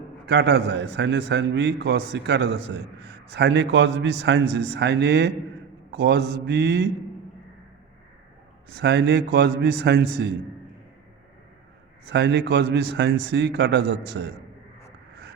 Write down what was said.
কাটা যায়, sine A sine B cos C কাটা যাচ্ছে, sine A cos B sine C, sine A cos B, sine A cos B sine C, sine A cos B sine C কাটা যাচ্ছে।